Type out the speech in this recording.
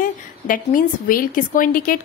That means whale किसको indicate